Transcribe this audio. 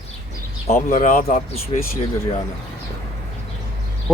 Abla rahat 65 gelir yani.